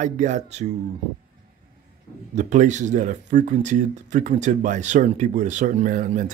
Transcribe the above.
I got to the places that are frequented by certain people with a certain mentality.